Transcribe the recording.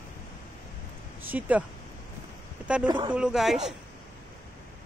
Situ. Kita duduk dulu, guys.